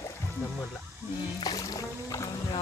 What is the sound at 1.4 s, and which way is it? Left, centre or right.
Music, left.